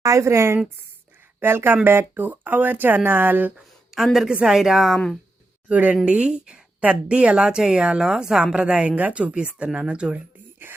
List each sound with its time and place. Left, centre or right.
0.1 s speech: right
1.4 s speech: right
2.2 s speech: right
3.9 s speech: centre
5.6 s speech: right
9.0 s speech: right
9.3 s speech: centre
10.6 s speech: right